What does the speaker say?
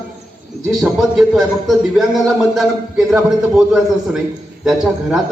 जी शपथ घेतोय, फक्त दिव्यांगाला मतदान केंद्रापर्यंत पोहोचवायचं असं नाही, त्याच्या घरात.